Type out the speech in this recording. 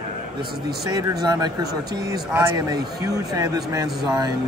This is the Satyr designed by Chris Ortiz. I am a huge fan of this man's design.